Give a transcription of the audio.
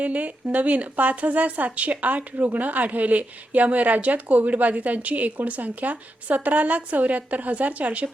नवीन 5708 रुग्ण आढळले. यामुळे राज्यात कोविडबाधितांची एकूण संख्या 17,74,400.